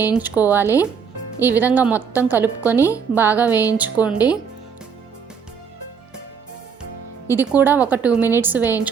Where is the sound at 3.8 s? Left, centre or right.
Centre.